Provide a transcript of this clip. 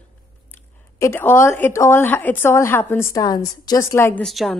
It's all happenstance, just like this channel.